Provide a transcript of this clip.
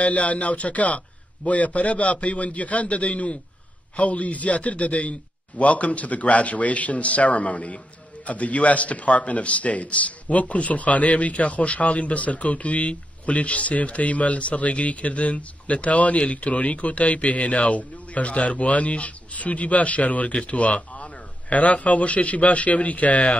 لە ناوچەکە، بۆیە پەرە بە پەیوەندییەکان دەدەین و هەوڵی زیاتر دەدەین. Welcome to the graduation ceremony of the U.S. Department of State's. وەک کونسوڵخانەی ئەمریکا خۆشحاڵین بە سەرکەوتوویی خولێکی سێ هەفتەییمان لەسەر ڕێگریکردن لە تاوانی ئەلیکترۆنی کۆتایی پێهێنا و بەشداربووانیش سوودی باشیان وەرگرتووە. عێراق هاوبەشێکی باشی ئەمریکایە.